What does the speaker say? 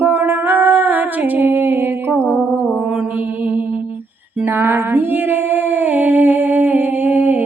कोणाचे कोणी नाही रे.